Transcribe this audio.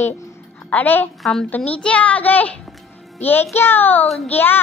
अरे हम तो नीचे आ गए, ये क्या हो गया?